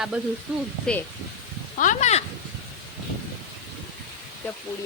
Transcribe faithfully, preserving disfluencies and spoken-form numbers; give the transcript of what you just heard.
આ બધું શું છે? હા માં, ટપુડી.